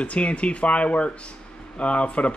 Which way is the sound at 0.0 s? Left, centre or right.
Left.